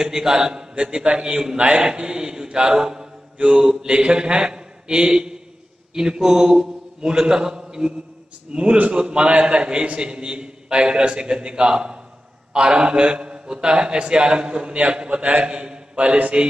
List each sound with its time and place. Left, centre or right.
0.0 s a man's voice: centre